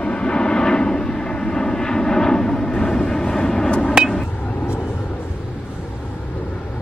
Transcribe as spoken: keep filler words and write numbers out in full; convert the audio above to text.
(no speech)